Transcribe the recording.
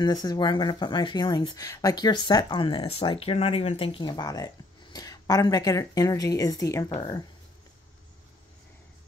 And this is where I'm going to put my feelings. Like, you're set on this. Like, you're not even thinking about it. Bottom deck energy is the Emperor.